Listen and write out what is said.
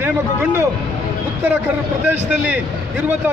ನೇಮಕಗೊಂಡು ಉತ್ತರ ಕನ್ನಡ ಪ್ರದೇಶದಲ್ಲಿ ಇರುವಂತಹ.